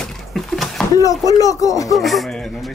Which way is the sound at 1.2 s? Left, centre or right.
Left.